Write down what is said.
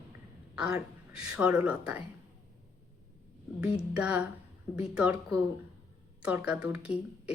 আর সরলতায়। বিদ্যা, বিতর্ক, তর্কাতর্কি।